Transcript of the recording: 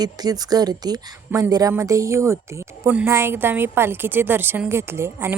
तितकीच गर्दी मंदिरामध्येही होती. पुन्हा एकदा मी पालखीचे दर्शन घेतले आणि.